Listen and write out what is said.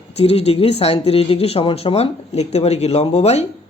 30 degree, sign 30 degree সমান সমান লিখতে পারি কি? লম্ব বাই।